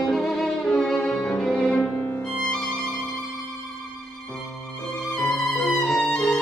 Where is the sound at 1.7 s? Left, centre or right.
Left.